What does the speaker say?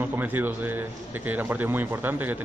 Convencidos de que era un partido muy importante, que.